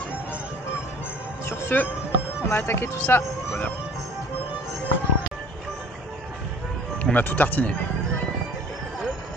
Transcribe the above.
Sur ce, on va attaquer tout ça. On a tout tartiné.